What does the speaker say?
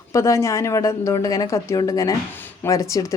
അപ്പോൾ അതാ ഞാനിവിടെ എന്തുകൊണ്ട് ഇങ്ങനെ കത്തിയോണ്ട് ഇങ്ങനെ വരച്ചെടുത്തിട്ട്.